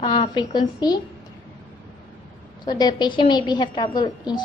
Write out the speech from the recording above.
frequency. So the patient maybe have trouble in